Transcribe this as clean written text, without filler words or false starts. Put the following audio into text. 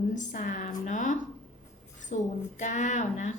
03 เนาะ09 นะ